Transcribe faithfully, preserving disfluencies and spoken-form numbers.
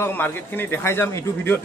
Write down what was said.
মাৰ্কেটখিনি দেখাই যাম এইটো ভিডিঅ'তে।